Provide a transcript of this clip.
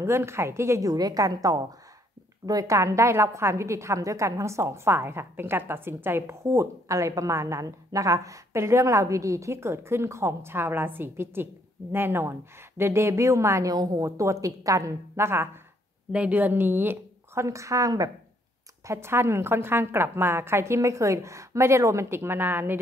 เงื่อนไขที่จะอยู่ด้วยกันต่อ โดยการได้รับความยุติธรรมด้วยกันทั้งสองฝ่ายค่ะ เป็นการตัดสินใจพูดอะไรประมาณนั้นนะคะ เป็นเรื่องราวดีๆที่เกิดขึ้นของชาวราศีพิจิกแน่นอน The Devil มาเนี่ยโอ้โห ตัวติดกันนะคะ ในเดือนนี้ค่อนข้างแบบ passion ค่อนข้างกลับมา ใครที่ไม่เคยไม่ได้โรแมนติกมานานใน